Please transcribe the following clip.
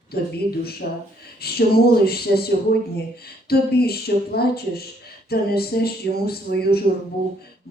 Тобі, душа, що молишся сьогодні, тобі, що плачеш та несеш йому свою журбу.